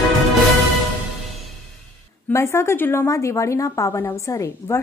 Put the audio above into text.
મહીસાગર જિલ્લામાં દિવાળીના પાવન અવસરે.